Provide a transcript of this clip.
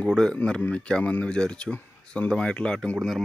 കൂട് നിർമ്മിക്കാമെന്ന് വിചാരിച്ചു. സ്വന്തമായിട്ടുള്ള ആട്ടിൻകൂട്.